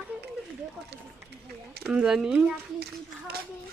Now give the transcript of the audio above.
জানি। আপনি কিভাবে?